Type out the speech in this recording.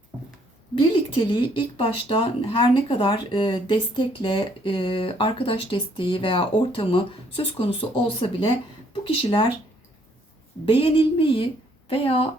Birlikteliği ilk başta her ne kadar destekle, arkadaş desteği veya ortamı söz konusu olsa bile bu kişiler beğenilmeyi veya